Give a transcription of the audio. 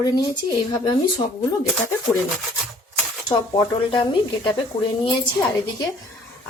করে নিয়েছি। এইভাবে আমি সবগুলো গেটাপে করে নেব। সব পটলটা আমি গেটাপে করে নিয়েছি। আর এদিকে